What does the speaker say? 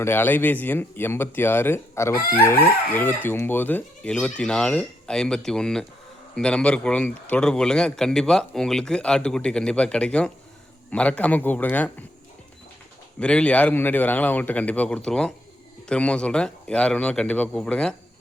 என்னுடைய அலைபேசி எண் 86 67 79 74 51. இந்த நம்பருக்கு தொடர்பு கொள்ளுங்கள். கண்டிப்பாக உங்களுக்கு ஆட்டுக்குட்டி கண்டிப்பாக கிடைக்கும். மறக்காமல் கூப்பிடுங்க. விரைவில் யார் முன்னாடி வராங்களோ அவங்கள்ட்ட கண்டிப்பாக கொடுத்துருவோம். திரும்பவும் சொல்கிறேன், யார் வேணாலும் கண்டிப்பாக கூப்பிடுங்க.